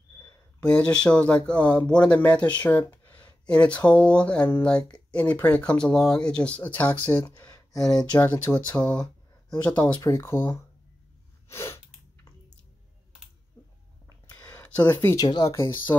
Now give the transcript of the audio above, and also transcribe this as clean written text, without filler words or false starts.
But yeah, it just shows like one of the mantis shrimp in its hole, and like any prey that comes along, it just attacks it and it drags into its hole, which I thought was pretty cool. So the features, okay, so